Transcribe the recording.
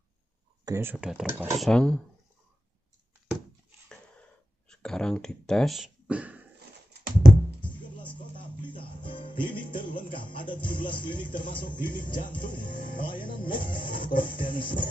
Oke, sudah terpasang. Sekarang dites. 13 Kota Blitar. Klinik terlengkap, ada 17 klinik termasuk klinik jantung, pelayanan Dan.